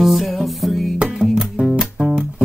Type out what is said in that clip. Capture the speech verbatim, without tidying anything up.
Yourself free.